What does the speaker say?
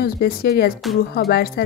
بسیاری از گروه ها بر سر.